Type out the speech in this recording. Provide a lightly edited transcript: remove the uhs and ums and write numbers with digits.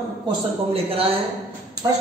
Question को हम लेकर आए हैं। फर्स्ट।